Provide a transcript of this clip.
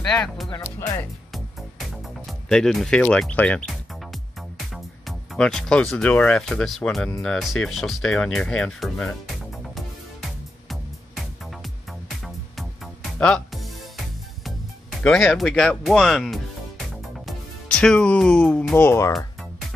Back, we're gonna play. They didn't feel like playing. Why don't you close the door after this one and see if she'll stay on your hand for a minute. Ah, go ahead. We got 1, 2 more.